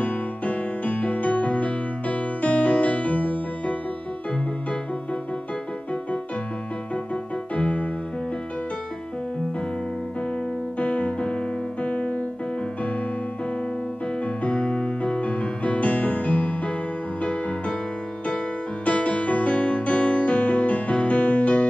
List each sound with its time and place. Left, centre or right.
0.0 s music: left
7.5 s piano: left
10.8 s keyboard: left
11.8 s music: left
14.2 s music: left
17.2 s music: left
18.9 s music: left